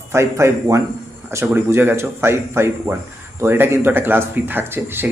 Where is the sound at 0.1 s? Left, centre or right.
Right.